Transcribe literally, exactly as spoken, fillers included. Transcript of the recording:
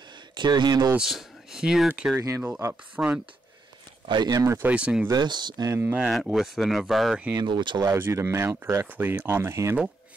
Carry handles here, carry handle up front. I am replacing this and that with the Navarre handle, which allows you to mount directly on the handle.